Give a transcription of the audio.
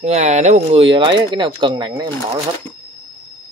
Nhưng mà nếu một người lấy cái nào cần nặng em bỏ ra hết.